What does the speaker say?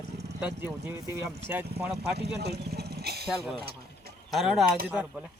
Touch જેવું જેવી તેવી આમ સહેજ ફોન ફાટી ગયો ને તો ફેલ કરી નાખવાનું. હારું હેડો, આવજો તો. સારું ભલે.